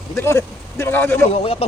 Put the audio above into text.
Di ko. Di makakagyo. Way atang.